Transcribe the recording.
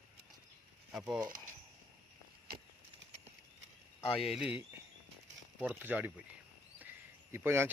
അപ്പോൾ ആ എലി പുറത്ത് ചാടിപ്പോയി. ഇപ്പോൾ ഞാൻ